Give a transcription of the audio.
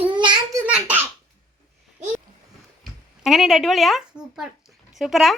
ഞാൻ തിന്നട്ടെ. എങ്ങനെയുണ്ട്? അടിപൊളിയാ? സൂപ്പർ. സൂപ്പറാ.